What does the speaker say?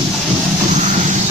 (no speech)